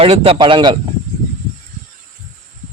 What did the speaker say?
பழுத்த பழங்கள்.